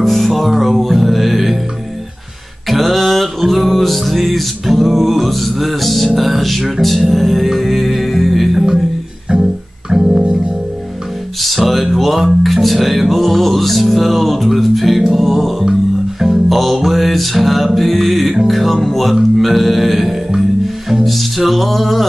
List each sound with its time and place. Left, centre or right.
0.0 s music: centre
2.7 s music: centre
9.3 s music: centre
11.4 s music: centre